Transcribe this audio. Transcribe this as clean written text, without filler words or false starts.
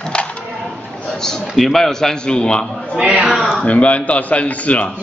你们班有35吗？没有。你们班到34吗？